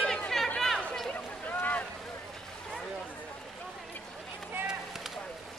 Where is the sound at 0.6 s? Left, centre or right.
Centre.